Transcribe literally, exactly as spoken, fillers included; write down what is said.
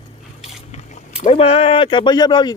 บ๊ายบายกลับมาเยี่ยมเราอีก.